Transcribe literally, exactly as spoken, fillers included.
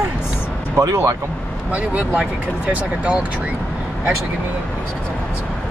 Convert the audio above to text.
Yes. Buddy will like them. Buddy would like it because it tastes like a dog treat. Actually, give me one piece because I want some.